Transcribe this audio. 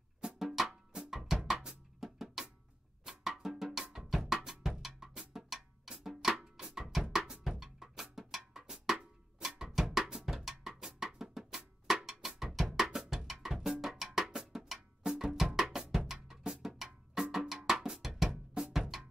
(no speech)